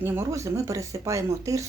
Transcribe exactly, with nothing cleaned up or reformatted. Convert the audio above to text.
Морози ми пересипаємо тирсу.